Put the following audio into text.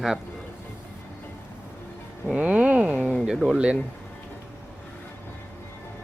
ครับ เดี๋ยวโดนเลน